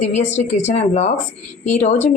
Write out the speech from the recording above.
Divyasri kitchen and blogs. ఈరోజు.